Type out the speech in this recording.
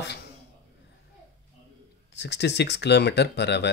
66 kilometer per hour.